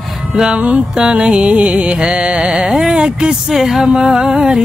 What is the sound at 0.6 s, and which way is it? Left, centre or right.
Music, right.